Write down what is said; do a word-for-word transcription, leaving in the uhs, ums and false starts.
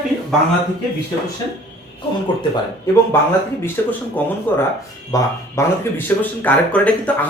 আপনি বাংলা থেকে বিশটা কোশ্চেন কমন করতে পারেন এবং বাংলা থেকে বিশটা কোশ্চেন কমন করা বা বাংলা থেকে বিশটা কোশ্চেন কারেক্ট করাটা কিন্তু।